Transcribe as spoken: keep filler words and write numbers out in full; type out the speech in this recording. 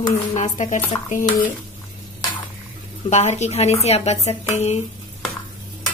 नाश्ता कर सकते हैं। ये बाहर के खाने से आप बच सकते हैं।